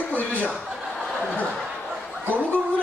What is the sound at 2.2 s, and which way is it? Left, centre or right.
Gargling, right.